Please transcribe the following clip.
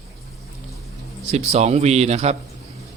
12V นะครับ